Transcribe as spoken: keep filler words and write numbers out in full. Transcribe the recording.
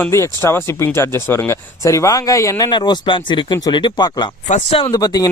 வந்து எக்ஸ்ட்ராவா shipping charges வருங்க. சரி வாங்க, என்னென்ன ரோஸ் பிளான்ட்ஸ் இருக்குன்னு சொல்லிட்டு பார்க்கலாம். ஃபர்ஸ்டா வந்து பாத்தீங்கன்னா.